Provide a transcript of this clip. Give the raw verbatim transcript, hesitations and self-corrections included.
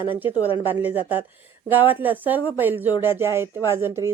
पानांचे तोरण बांधले जातात. गावातल्या सर्व बैलजोड्या ज्या आहेत, वाजंत्री.